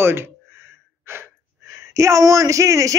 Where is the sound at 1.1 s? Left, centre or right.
Right.